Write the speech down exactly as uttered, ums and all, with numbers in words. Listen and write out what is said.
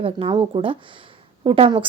ಇವಾಗ ನಾವು ಕೂಡ ಊಟ ಮುಗಿಸ್.